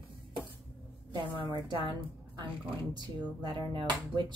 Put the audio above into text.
Then when we're done, I'm going to let her know which